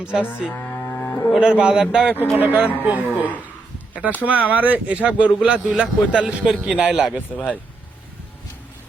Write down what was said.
চাচ্ছি, ওটার বাজারটাও একটু মনে করেন কম কম। একটা সময় আমার এসব গরুগুলা 2,45,000 করে কিনাই লাগেছে ভাই।